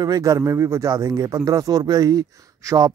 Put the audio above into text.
में घर में भी पहुंचा देंगे। 1500 रुपये ही शॉप।